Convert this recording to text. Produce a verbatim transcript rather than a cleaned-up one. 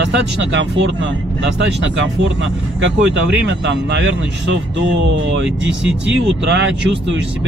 Достаточно комфортно, достаточно комфортно. Какое-то время, там, наверное, часов до десяти утра чувствуешь себя.